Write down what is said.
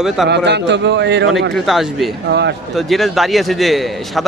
তারপরে জানতে হবে, এরকম অনেক ক্রেতা আসবে। আসবে। তো যেটা দাঁড়িয়ে আছে যে সাদা।